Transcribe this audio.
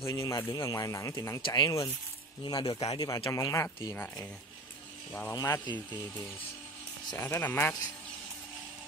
Thôi nhưng mà đứng ở ngoài nắng thì nắng cháy luôn. Nhưng mà được cái đi vào trong bóng mát thì lại vào bóng mát thì sẽ rất là mát.